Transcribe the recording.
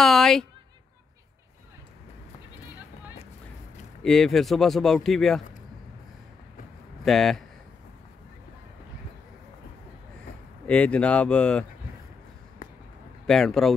ہائی۔ اے پھر صبح صبح اٹھی پیا۔ تے اے جناب بھین بھرا۔